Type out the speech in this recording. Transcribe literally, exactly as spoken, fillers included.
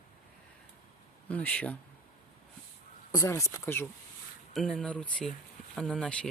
Ну що, зараз покажу не на руці, а на нашій.